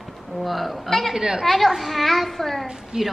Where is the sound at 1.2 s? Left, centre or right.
Right.